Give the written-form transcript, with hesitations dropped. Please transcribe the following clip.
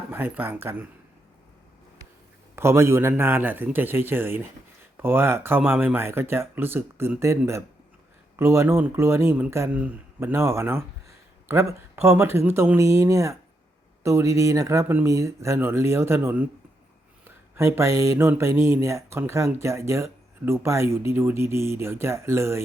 ให้ฟังกัน พอมาอยู่นานๆน่ะถึงจะเฉยๆเนี่ยเพราะว่าเข้ามาใหม่ ๆ ก็จะรู้สึกตื่นเต้นแบบ กลัวโน่นกลัวนี่เหมือนกันบ้านนอกอะเนาะ ครับพอมาถึงตรงนี้เนี่ย ตูดีๆนะครับ มันมีถนนเลี้ยวถนน ให้ไปโน่นไปนี่เนี่ยค่อนข้างจะเยอะดูป้ายอยู่ดีดูดีๆ เดี๋ยวจะเลย